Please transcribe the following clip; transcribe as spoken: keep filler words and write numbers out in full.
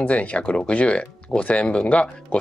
ぜんひゃくろくじゅうえん、ごせんえんぶんがご